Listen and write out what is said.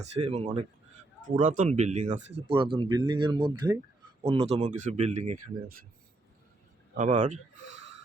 আছে এবং অনেক পুরাতন বিল্ডিং আছে। পুরাতন বিল্ডিং এর মধ্যে অন্যতম কিছু বিল্ডিং এখানে আছে। আবার।